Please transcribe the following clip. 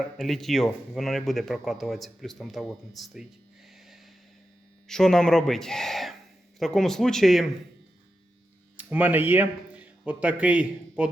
Литьё, воно не буде прокатуватися, плюс там тавотниця стоїть. Що нам робити? В такому случаї у мене є от такий.